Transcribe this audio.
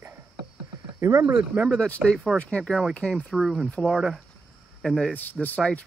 You remember that state forest campground we came through in Florida? And the sites